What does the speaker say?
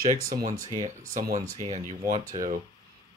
Shake someone's hand, you want to.